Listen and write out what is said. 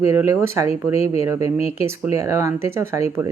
বেরোলেও শাড়ি পরেই বেরোবে। মেয়েকে স্কুলে আরও আনতে চাও, শাড়ি পরে।